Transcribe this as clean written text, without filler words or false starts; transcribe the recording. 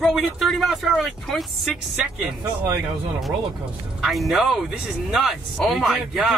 Bro, we hit 30 miles per hour in like 0.6 seconds. I felt like I was on a roller coaster. I know, this is nuts. Oh my God.